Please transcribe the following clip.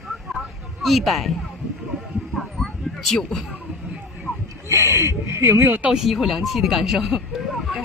190，有没有倒吸一口凉气的感受？